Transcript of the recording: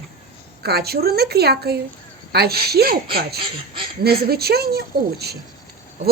Качури не крякають, а ще у качки незвичайні очі.